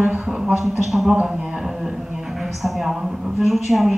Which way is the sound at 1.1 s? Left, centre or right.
Centre.